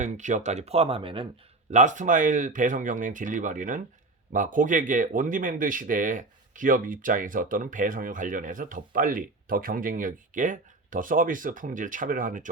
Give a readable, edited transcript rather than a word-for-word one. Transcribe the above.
기업까지 포함하면은 라스트마일 배송 경쟁 딜리버리는 막 고객의 온디맨드 시대의 기업 입장에서 또는 배송에 관련해서 더 빨리, 더 경쟁력 있게, 더 서비스 품질 차별화하는